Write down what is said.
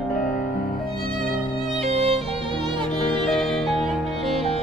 (no speech)